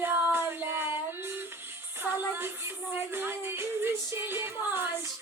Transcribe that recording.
Alem. Salla gitsin hadi düşelim aşk.